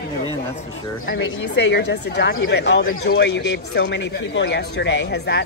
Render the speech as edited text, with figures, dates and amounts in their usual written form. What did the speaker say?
It in, that's for sure. I mean, you say you're just a jockey, but all the joy you gave so many people yesterday, has that